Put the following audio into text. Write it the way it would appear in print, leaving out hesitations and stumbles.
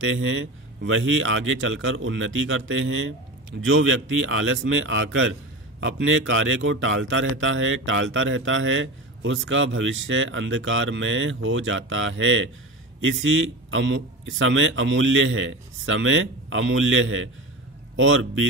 हैं वही आगे चलकर उन्नति करते हैं। जो व्यक्ति आलस में आकर अपने कार्य को टालता रहता है, टालता रहता है, उसका भविष्य अंधकार में हो जाता है। इसी समय अमूल्य है, समय अमूल्य है और।